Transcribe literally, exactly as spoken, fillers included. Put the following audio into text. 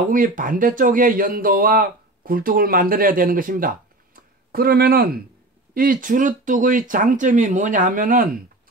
아궁이 반대쪽에 연도와 굴뚝을 만들어야 되는 것입니다. 그러면은 이 주루뚝의 장점이 뭐냐 하면은